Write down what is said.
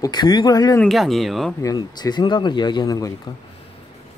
뭐 교육을 하려는 게 아니에요. 그냥 제 생각을 이야기하는 거니까.